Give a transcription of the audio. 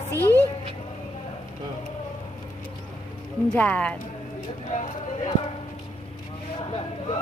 See? Diyan.